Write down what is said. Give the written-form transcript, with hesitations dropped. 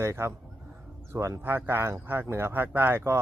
ยครับ ส่วนภาคกลางภาคเหนือภาคใต้ก็